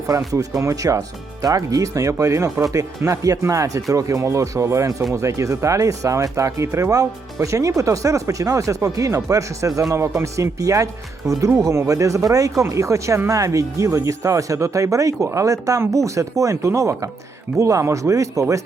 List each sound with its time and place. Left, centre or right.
0.3 s speech: right